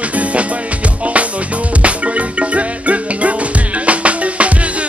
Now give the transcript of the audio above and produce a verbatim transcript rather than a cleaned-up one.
Just remain your own or you'll be crazy, sad and alone.